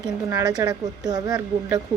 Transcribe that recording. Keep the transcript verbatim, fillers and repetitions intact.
কিন্তু নাড়াচাড়া করতে হবে। আর গুড়টা খুব।